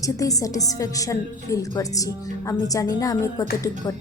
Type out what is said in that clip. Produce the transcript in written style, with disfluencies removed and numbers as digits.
কিছুতেই satisfaction feel করছি। আমি জানি না আমি কতটুকু।